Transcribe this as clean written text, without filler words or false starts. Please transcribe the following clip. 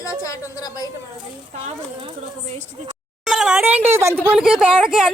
మళ్ళీ వాడేయండి బంతిపూలకి పేడకి.